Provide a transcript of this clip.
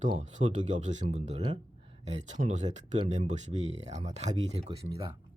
또 소득이 없으신 분들 청로세 특별 멤버십이 아마 답이 될 것입니다.